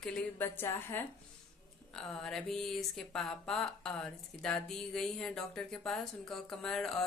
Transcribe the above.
के लिए बच्चा है। और अभी इसके पापा और इसकी दादी गई हैं डॉक्टर के पास, उनका कमर और।